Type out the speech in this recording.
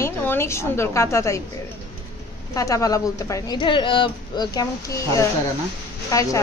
অনেক সুন্দর কাঁটা টাইপের, কাঁটাবালা বলতে পারেন। এটার কেমন কি? 4.5 আনা। 4.5।